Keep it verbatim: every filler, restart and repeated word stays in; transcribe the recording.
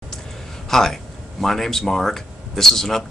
Hi, my name's Mark. This is an update.